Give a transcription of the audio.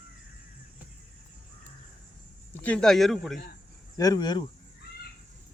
இந்தா எருவு பொடி, எருவு எருவு.